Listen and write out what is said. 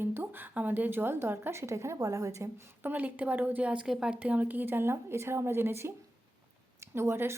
কিন্তু আমাদের জল দরকার, সেটা এখানে বলা হয়েছে। তোমরা লিখতে পারো যে আজকের পাঠ থেকে আমরা কী কী জানলাম। এছাড়াও আমরা জেনেছি ওয়াটার।